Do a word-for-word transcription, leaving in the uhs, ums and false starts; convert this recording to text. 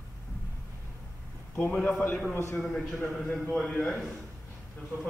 Como eu já falei pra vocês, a minha tia me apresentou ali antes, eu sou